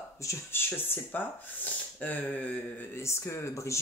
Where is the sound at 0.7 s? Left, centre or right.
Left.